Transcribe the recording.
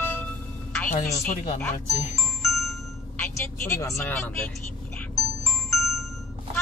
아니면 소리가 안 날지. 소리가 안 나야 하는데.